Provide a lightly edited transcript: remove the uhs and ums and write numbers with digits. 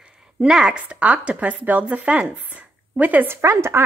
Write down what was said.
Next, Octopus builds a fence. With his front